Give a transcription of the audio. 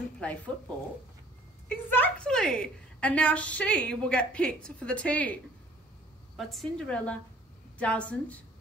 Play football. Exactly. And now she will get picked for the team. But Cinderella doesn't.